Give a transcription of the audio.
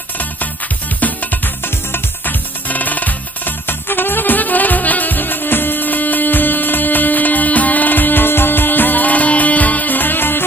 (no speech)